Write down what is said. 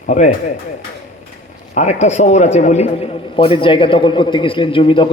হবে? আরেকটা সবর আছে বলি, পরের জায়গা দখল করতে গেছিলেন, জমি দখল।